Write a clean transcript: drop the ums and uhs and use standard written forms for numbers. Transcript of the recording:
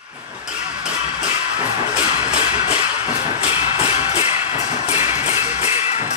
(no speech)